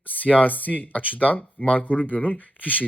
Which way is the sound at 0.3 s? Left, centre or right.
Left.